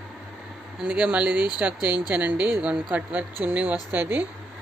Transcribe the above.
అందుకే మళ్ళీ రీస్టాక్ చేయించానండి. ఇదిగోండి కట్ వర్క్ చున్నీ వస్తుంది.